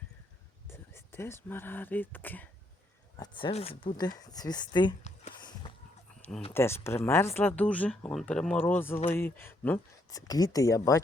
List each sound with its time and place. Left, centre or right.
0.7 s speech: centre
3.2 s speech: centre
4.3 s a sound: centre
6.5 s speech: centre